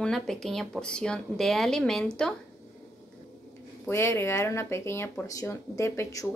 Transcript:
Una pequeña porción de alimento. Voy a agregar una pequeña porción de pechuga.